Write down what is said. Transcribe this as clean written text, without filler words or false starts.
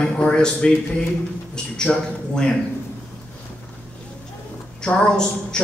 RSVP, Mr. Chuck Lynn. Charles